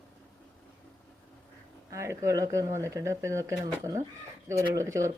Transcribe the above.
അഴുക്ക് വെള്ളമൊക്കെ ഒന്ന് വന്നിട്ടുണ്ട്. അപ്പോൾ ഇതൊക്കെ നമുക്കൊന്ന് ഇതുപോലുള്ളൊരു ചോറ്.